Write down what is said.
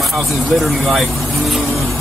My house is literally like